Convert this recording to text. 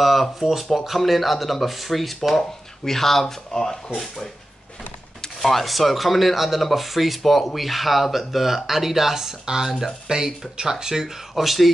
4 spot. Coming in at the number 3 spot, we have, alright, cool, wait. Alright, so coming in at the number 3 spot, we have the Adidas and Bape tracksuit. Obviously,